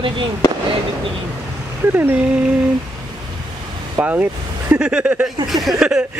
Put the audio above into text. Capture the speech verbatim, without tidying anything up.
Ni King. Edit ni King. Taranin. Pangit.